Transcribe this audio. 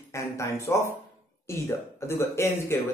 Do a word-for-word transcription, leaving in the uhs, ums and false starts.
N times of E da. Aduga N si kay.